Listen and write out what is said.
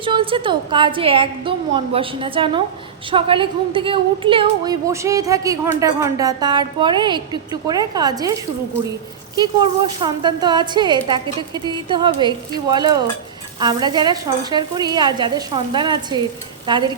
চলছে তো কাজে একদম মন বসে না জানো। সকালে ঘুম থেকে উঠলেও ওই বসেই থাকি ঘন্টা ঘন্টা, তারপরে একটু একটু করে কাজে শুরু করি। কি করব, সন্তান তো আছে, তাকে তো খেতে দিতে হবে, কি বলো? আমরা যারা সংসার করি আর যাদের সন্তান আছে তাদের।